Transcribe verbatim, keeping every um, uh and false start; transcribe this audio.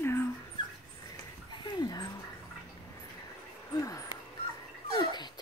Hello. Hello. Oh, look at